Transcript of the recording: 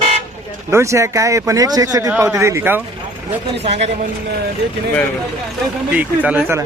200 काय, पण 161 पावती दिली का हो? लोकांनी सांगा ते. बरोबर, ठीक आहे, चालेल, चला.